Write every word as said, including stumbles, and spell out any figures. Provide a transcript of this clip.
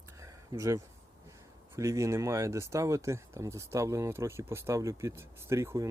Вже в хліві немає де ставити, там заставлено трохи, поставлю під стріхою.